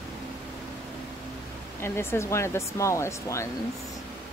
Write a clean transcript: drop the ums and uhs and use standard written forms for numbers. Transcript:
And this is one of the smallest ones.